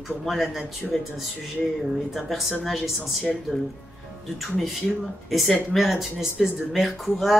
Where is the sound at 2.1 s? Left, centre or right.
Centre.